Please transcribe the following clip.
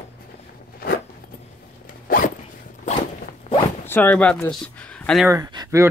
Sorry about this. I never be able